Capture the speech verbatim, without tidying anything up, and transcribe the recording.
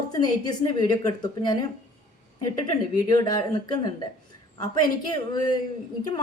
കുറച്ച് നെയ്റ്റീസിന്റെ വീഡിയോ ഒക്കെ എടുത്തു. ഇപ്പം ഞാൻ ഇട്ടിട്ടുണ്ട്, വീഡിയോ ഇടാ നിൽക്കുന്നുണ്ട്. അപ്പോൾ എനിക്ക് എനിക്ക്.